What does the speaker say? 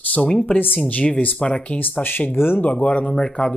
São imprescindíveis para quem está chegando agora no mercado.